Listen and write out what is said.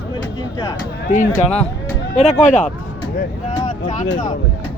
তিনটা না? এটা কয় দাঁত?